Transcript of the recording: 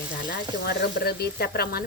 घाला किंवा रबरबीत त्याप्रमाणे.